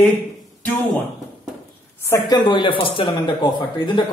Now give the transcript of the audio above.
A21 second റോയിലെ first element cofactor. ഇതിന്റെ.